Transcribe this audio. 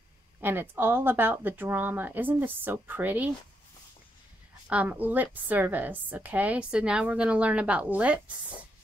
And it's all about the drama. Isn't this so pretty? Lip service, okay? So now we're going to learn about lips.